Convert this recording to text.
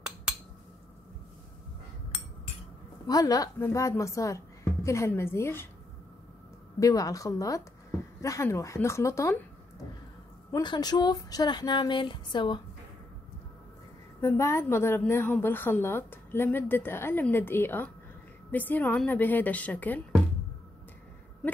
وهلأ من بعد ما صار كل هالمزيج بيوع الخلاط، رح نروح نخلطهم ونشوف شو رح نعمل سوا. من بعد ما ضربناهم بالخلاط لمدة أقل من دقيقة بصيروا عنا بهذا الشكل.